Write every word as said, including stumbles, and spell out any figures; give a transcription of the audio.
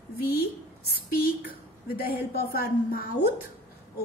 We speak with the help of our mouth.